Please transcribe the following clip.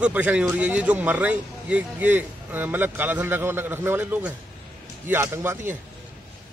कोई परेशानी हो रही है। ये जो मर रहे हैं ये मतलब काला धन रखने वाले लोग हैं, ये आतंकवादी हैं।